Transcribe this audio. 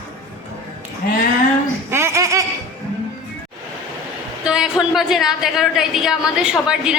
তো এখন বাজে রাত 11টা। এদিকে আমাদের সবার ডিনার।